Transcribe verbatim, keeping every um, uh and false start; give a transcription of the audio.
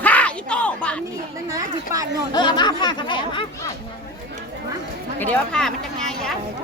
ผ้าอีโต้บ้านนี่ นั่นนะที่ป้าหน่อย เออเอามาผ้ากันได้เอามา ก็เดี๋ยวผ้ามันจะง่ายยะ